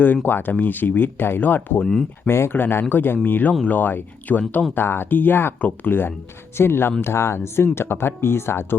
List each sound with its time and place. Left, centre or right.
0.3 s speech: left
1.8 s speech: centre
2.2 s speech: left